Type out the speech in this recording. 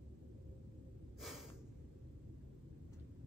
(no speech)